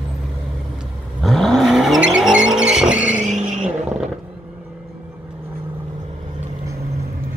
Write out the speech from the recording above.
(no speech)